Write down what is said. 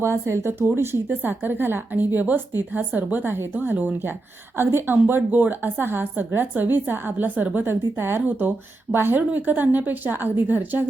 असेल तर थोडीशी इथं साखर घाला आणि व्यवस्थित हा सरबत आहे तो हलवून घ्या. अगदी आंबट गोड असा हा सगळ्या चवीचा आपला सरबत अगदी तयार होतो. बाहेरून विकत आणण्यापेक्षा अगदी घरच्या.